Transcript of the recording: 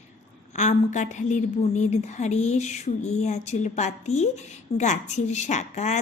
আম কাঁঠালের বনের ধারে শুয়ে আঁচল পাতি, গাছের শাখা।